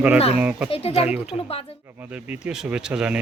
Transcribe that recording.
করার কোনো কথাই ওঠে না। আপনাদের প্রীতি ও শুভেচ্ছা জানিয়ে।